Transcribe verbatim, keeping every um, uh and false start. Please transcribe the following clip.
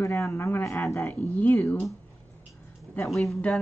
Go down and I'm gonna add that U that we've done.